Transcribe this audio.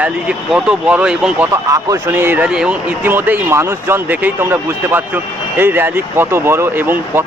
Rally যে কত বড় এবং কত আকর্ষণীয় এই র্যালি, এবং ইতিমধ্যে এই মানুষজন দেখেই তোমরা বুঝতে পারছো এই র্যালি কত বড় এবং কত।